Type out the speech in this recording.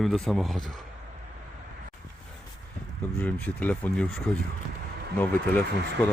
Do samochodu. Dobrze, że mi się telefon nie uszkodził. Nowy telefon, szkoda.